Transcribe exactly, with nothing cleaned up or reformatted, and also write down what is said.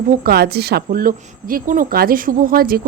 কাজে সাফল্য, যে কোনো কাজে শুভ হয়, যে।